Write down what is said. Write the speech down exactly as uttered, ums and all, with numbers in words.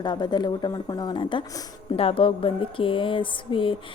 ಡಾಬಾದಲ್ಲೇ ಊಟ ಮಾಡ್ಕೊಂಡು ಹೋಗೋಣ ಅಂತ ಡಾಬಾಗೆ ಬಂದು K S V.